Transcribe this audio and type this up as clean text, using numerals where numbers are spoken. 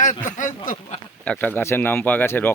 একটা গাছের নাম পাওয়া গেছে।